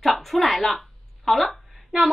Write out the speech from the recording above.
找出来了。好了，那么。